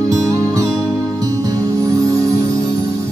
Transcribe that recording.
(no speech)